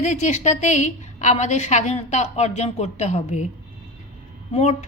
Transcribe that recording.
চেষ্টাতেই আমাদের স্বাধীনতা অর্জন করতে হবে। মোট।